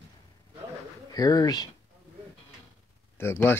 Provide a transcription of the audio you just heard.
Here's the